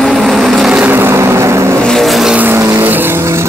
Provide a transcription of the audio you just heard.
(no speech)